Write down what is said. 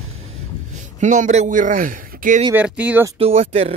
No, hombre, Wirral, qué divertido estuvo este